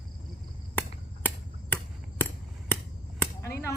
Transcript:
อันนี้นำ